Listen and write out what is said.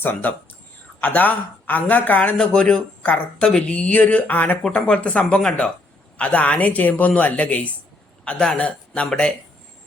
സ്വന്തം. അതാ അങ്ങ കാണുന്ന ഒരു കറുത്ത വലിയൊരു ആനക്കൂട്ടം പോലത്തെ സംഭവം കണ്ടോ? അത് ആനയും ചേമ്പൊന്നും അല്ല ഗെയ്സ്, അതാണ് നമ്മുടെ